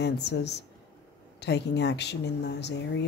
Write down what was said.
Answers, taking action in those areas.